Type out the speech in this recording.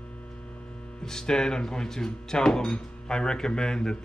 Instead, I'm going to tell them I recommend that